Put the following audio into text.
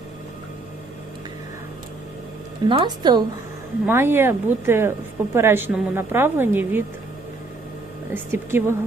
Настил має бути в поперечному направленні від стібків.